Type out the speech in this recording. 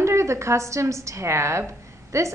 Under the Customs tab, this